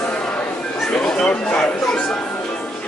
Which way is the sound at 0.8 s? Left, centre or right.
Centre.